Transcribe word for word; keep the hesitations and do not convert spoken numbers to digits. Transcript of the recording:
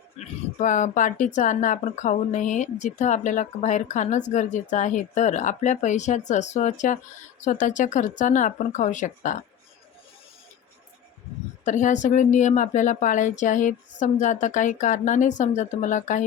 पा पार्टीचं अन्न आपण खाऊ नये. जिथं आपल्याला बाहेर खाणंच गरजेचं आहे, तर आपल्या पैशाचं स्वच्या स्वतःच्या खर्चानं आपण खाऊ शकता. तर ह्या सगळे नियम आपल्याला पाळायचे आहेत. समजा आता काही कारणाने समजा तुम्हाला काही.